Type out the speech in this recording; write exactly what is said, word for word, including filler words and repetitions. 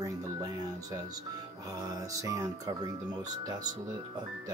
The lands as uh, sand covering the most desolate of